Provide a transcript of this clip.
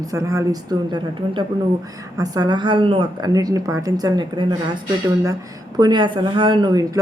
సలహాలు ఇస్తూ ఉంటారు. అటువంటప్పుడు నువ్వు ఆ సలహాలను అన్నిటిని పాటించాలని ఎక్కడైనా రాసిపెట్టి ఉందా? పోనీ ఆ సలహాలను నువ్వు ఇంట్లో.